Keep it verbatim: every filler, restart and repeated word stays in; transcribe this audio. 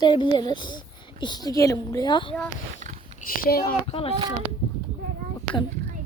Gösterebiliriz. İşte gelin buraya. İşte arkadaşlar. Bakın.